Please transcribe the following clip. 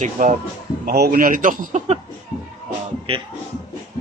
Sigma, mahugo niya rito. Okay.